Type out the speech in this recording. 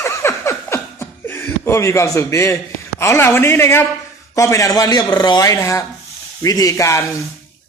โอ้มีความสุขดี เอาล่ะวันนี้นะครับ ก็เป็นอันว่าเรียบร้อยนะฮะ วิธีการ